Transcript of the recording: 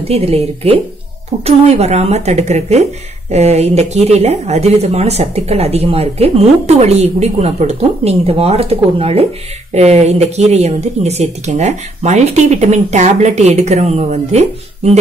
இதில் இருக்கு. புற்றுநோய் வராம தடுக்கிறதுக்கு இந்த கீரையில அதிவிதமான சத்துக்கள் அதிகமா இருக்கு. மூட்டு வலியை கூடி குணப்படுத்தும். நீங்க இந்த வாரத்துக்கு ஒரு நாள் இந்த கீரையை வந்து நீங்க சேர்த்திக்கங்க. Multi vitamin tablet எடுக்கிறவங்க வந்து இந்த